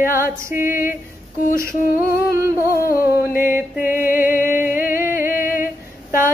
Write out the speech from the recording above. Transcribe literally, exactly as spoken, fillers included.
আছি কুসুম বনেতে।